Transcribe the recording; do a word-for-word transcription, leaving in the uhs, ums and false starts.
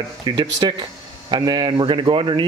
Your dipstick, and then we're gonna go underneath.